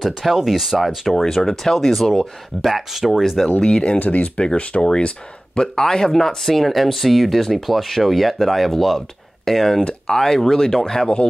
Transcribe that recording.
To tell these side stories or to tell these little backstories that lead into these bigger stories. But I have not seen an MCU Disney Plus show yet that I have loved. And I really don't have a whole